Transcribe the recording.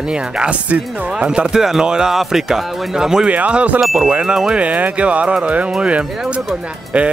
Casi. Sí, no, Antártida no, era África. Ah, bueno, pero muy bien, vamos a dársela por buena, muy bien, qué bárbaro, muy bien. Era uno con A.